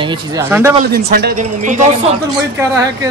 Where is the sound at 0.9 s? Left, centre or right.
Right.